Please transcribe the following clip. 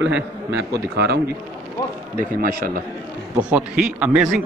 हैं, मैं आपको दिखा रहा हूँ जी। देखें माशाल्लाह बहुत ही अमेजिंग।